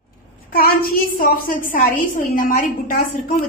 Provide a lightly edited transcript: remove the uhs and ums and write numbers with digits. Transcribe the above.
Kanchi soft silk saree. So இந்த மாதிரி புட்டாஸ் இருக்கும்.